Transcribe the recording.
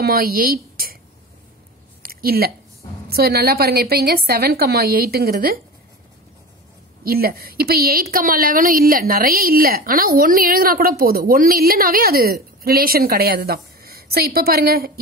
8 இல்ல. ஸோ நல்லா பாருங்க, இப்போ இங்க 7, 8ங்கிறது இல்ல. இப்போ 8, 11 இல்ல, நிறைய இல்ல. ஆனா ஒன்னு எழுதுனா கூட போதும். ஒன்னு இல்லைனாவே அது ரிலேஷன் கிடையாது தான். ஸோ இப்போ பாருங்க.